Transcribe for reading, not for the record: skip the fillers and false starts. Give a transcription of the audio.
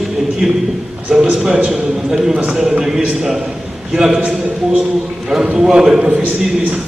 Які б забезпечили наданню населення міста якісних послуг, гарантували професійність.